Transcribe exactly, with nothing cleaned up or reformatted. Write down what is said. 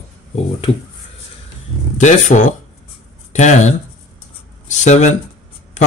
over two. Therefore, tan seven pi.